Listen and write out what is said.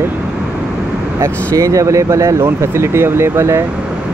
Exchange available है, loan facility available है।